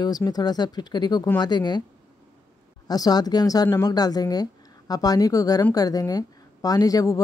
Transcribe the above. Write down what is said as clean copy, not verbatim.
उसमें थोड़ा सा फिटकरी को घुमा देंगे और स्वाद के अनुसार नमक डाल देंगे और पानी को गर्म कर देंगे। पानी जब।